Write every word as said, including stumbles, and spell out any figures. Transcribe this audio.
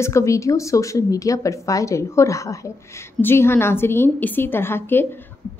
जिसका video social media पर viral हो रहा है। जी हाँ नाजरीन, इसी तरह के।